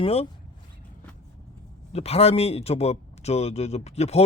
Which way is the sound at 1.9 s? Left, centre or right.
Left.